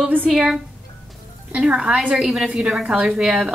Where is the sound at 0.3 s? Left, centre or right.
Centre.